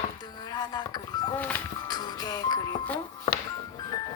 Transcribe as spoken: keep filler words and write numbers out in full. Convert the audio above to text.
등을 하나 그리고 두 개 그리고.